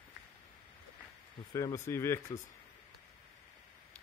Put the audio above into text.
The famous EVXs.